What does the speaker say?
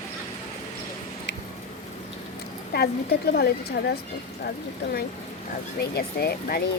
তাজবির থাকলে ভালো হতো, ছাদে আসতো। তাজবির তো নাই, তাজবির গেছে বাড়ি।